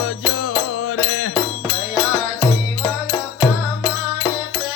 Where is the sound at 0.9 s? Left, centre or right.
Left.